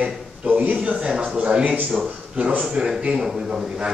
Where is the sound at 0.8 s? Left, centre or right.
Right.